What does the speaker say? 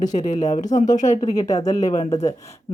ശരിയല്ല. അവർ സന്തോഷമായിട്ടിരിക്കട്ടെ, അതല്ലേ വേണ്ടത്.